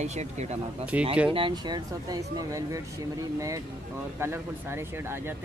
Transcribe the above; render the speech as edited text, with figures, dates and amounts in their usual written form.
Shade kit हमारे पास। ठीक है। 99 शेड्स होते हैं इसमें, velvet, shimmery, mat और कलरफुल सारे शेड आ जाते हैं।